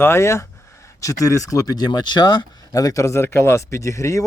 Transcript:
Чотири склопідіймача, електрозеркала з підігрівом.